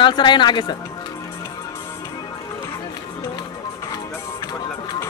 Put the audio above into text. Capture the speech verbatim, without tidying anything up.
Sir आइए ना आगे सर।